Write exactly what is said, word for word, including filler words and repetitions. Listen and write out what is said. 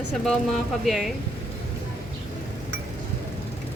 Sabaw mga kabiyahe.